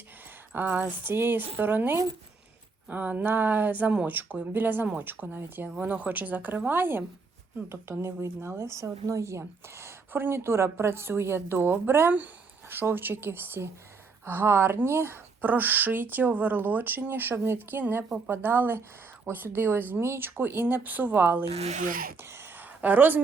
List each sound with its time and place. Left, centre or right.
0.5 s speech: right
7.7 s a woman's voice: right
8.7 s a woman's voice: right
15.4 s speech: right
22.2 s a sound: right
22.8 s speech: right